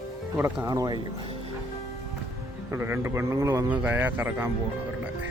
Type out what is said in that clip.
ഇവിടെ കാണുമായിരിക്കും. ഇവിടെ രണ്ട് പെണ്ണുങ്ങൾ വന്ന് കയാക്കിറക്കാൻ പോവാണ് അവരുടെ.